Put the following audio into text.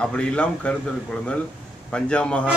அப்படி இல்லாமல் கருத்தரு குழந்தைகள் பஞ்சாமகா.